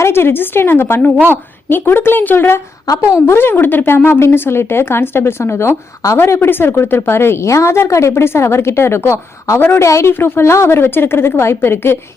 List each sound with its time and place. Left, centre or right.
0.0 s a woman's voice: left